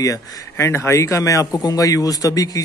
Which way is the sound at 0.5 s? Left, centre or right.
Left.